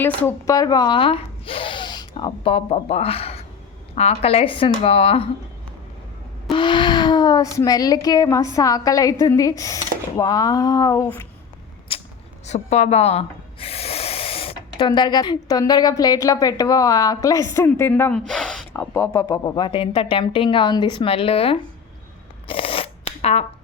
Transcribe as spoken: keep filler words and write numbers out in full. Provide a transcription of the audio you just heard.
Super బావా. అబ్బా అబ్బా, ఆకలేస్తుంది బావా. స్మెల్కే మస్తు ఆకలి అవుతుంది. వావ్, సూపర్ బావా. తొందరగా తొందరగా ప్లేట్లో పెట్టు బావా, ఆకలేస్తుంది, తిందాం. అబ్బా అబ్బా, ఎంత టెంప్టింగ్గా ఉంది స్మెల్.